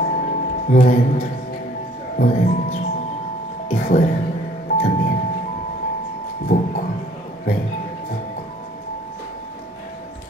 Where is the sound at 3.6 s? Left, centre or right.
Left.